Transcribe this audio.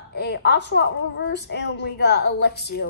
A Oshawott reverse, and we got Alexio.